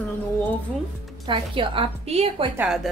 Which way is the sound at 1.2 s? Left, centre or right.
Centre.